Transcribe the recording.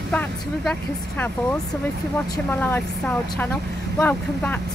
Back to Rebecca's Travels. So if you're watching my lifestyle channel, welcome back.